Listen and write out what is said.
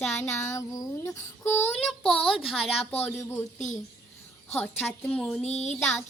জানা বন কোন পধারা পর্বতে হঠাৎ মনে লাগে।